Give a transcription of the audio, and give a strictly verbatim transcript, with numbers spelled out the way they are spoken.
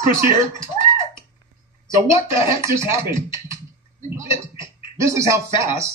Here. So what the heck just happened? This is how fast.